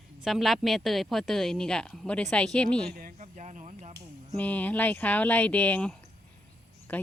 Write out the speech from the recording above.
สำหรับแม่เตยพ่อเตยนี่ก็บ่ได้ใส่เคมี แดงกับยาหนอนยาบุ่ง แม่ไล่ขาวไล่แดง ก็